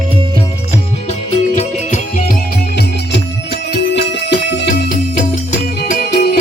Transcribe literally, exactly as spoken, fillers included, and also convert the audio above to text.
(no speech)